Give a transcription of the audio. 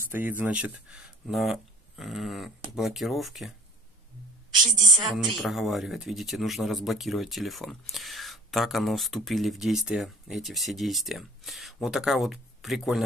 Стоит, значит, на блокировке. 63. Он не проговаривает. Видите, нужно разблокировать телефон. Так оно вступили в действие, эти все действия. Вот такая вот прикольная.